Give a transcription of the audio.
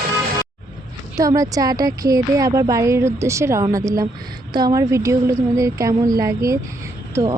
তো আমরা চাটা খেয়ে দিয়ে আবার বাড়ির উদ্দেশ্যে রওনা দিলাম। তো আমার ভিডিওগুলো তোমাদের কেমন লাগে তো।